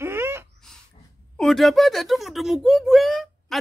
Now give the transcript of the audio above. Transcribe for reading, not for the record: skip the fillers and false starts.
Utapata tu mtu mkubwa.